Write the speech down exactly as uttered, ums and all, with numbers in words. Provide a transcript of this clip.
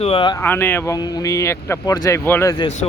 আনে এবং উনি একটা পর্যায়ে বলে যে।